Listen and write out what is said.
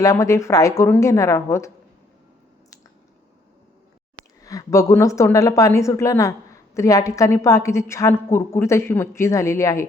तेलामध्ये फ्राय करून घेणार आहोत. बघूनच तोंडाला पाणी सुटलं ना. तर या ठिकाणी पहा किती छान कुरकुरीत अशी मच्छी झालेली आहे.